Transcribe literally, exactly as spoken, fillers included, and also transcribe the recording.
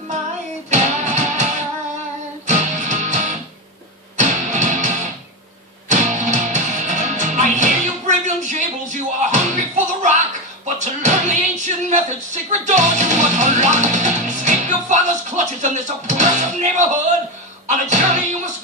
My dad. I hear you brave young jables, you are hungry for the rock, but to learn the ancient methods, secret doors you must unlock. Escape your father's clutches in this oppressive neighborhood. On a journey you must.